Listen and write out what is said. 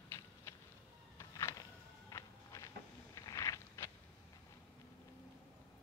(no speech)